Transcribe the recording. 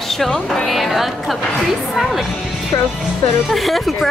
And a capri salad. Pro photo.